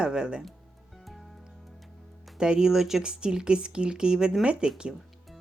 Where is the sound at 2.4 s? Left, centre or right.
Centre.